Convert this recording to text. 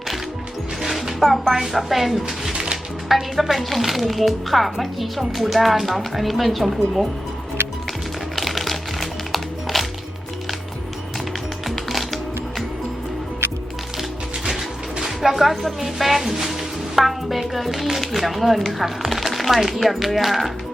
ต่อไปจะเป็น อันนี้จะเป็นชมพูมุกค่ะ เมื่อกี้ชมพูด้านเนาะ อันนี้เป็นชมพูมุก แล้วก็จะมีเป็นปังเบเกอรี่สีน้ำเงินค่ะ ใหม่เอี่ยมเลยอ่ะ